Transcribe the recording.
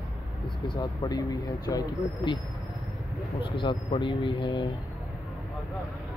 इसके साथ पड़ी हुई है चाय की पत्ती, उसके साथ पड़ी हुई है।